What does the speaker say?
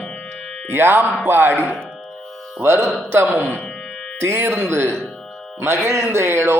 யாம் பாடி வருத்தமும் தீர்ந்து மகிழ்ந்தேளோ.